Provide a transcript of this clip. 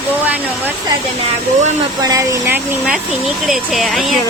ગોવાનો વરસાદ અને આ ગોવામાં પણ આવી નાગની માસી નીકળે છે અહીંયા.